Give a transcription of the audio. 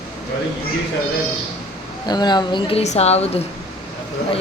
Increase ஆகுது. Increase ஆகுது.